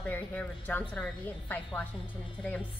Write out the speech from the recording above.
Berry here with Johnson RV in Fife, Washington. Today I'm